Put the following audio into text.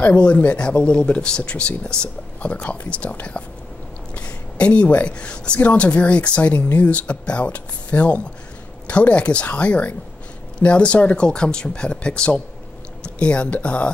I will admit, have a little bit of citrusiness that other coffees don't have. Anyway, let's get on to very exciting news about film. Kodak is hiring. Now, this article comes from Petapixel, and